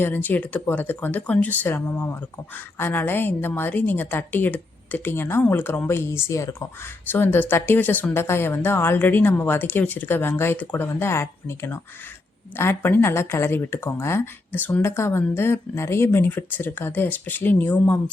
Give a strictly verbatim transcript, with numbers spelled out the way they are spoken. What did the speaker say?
அரிஞ்சு எடுத்து போகிறதுக்கு வந்து கொஞ்சம் சிரமமாகவும் இருக்கும். அதனால் இந்த மாதிரி நீங்கள் தட்டி எடுத்துட்டிங்கன்னா உங்களுக்கு ரொம்ப ஈஸியாக இருக்கும். ஸோ இந்த தட்டி வச்ச சுண்டைக்காயை வந்து ஆல்ரெடி நம்ம வதக்கி வச்சுருக்க வெங்காயத்து கூட வந்து ஆட் பண்ணிக்கணும். ஆட் பண்ணி நல்லா கிளறி விட்டுக்கோங்க. இந்த சுண்டைக்காய் வந்து நிறைய பெனிஃபிட்ஸ் இருக்காது, especially new moms.